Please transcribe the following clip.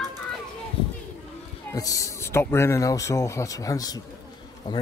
It's stopped raining now, so that's hence.